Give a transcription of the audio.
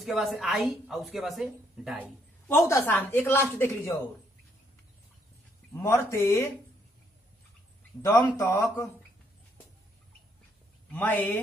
उसके बाद से आई और उसके बाद से डाई। बहुत आसान। एक लास्ट देख लीजिए और, मरते दम तक मैं।